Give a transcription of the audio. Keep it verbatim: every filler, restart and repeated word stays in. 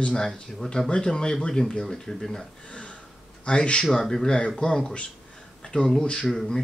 Знаете. Вот об этом мы и будем делать вебинар. А еще объявляю конкурс, кто лучшую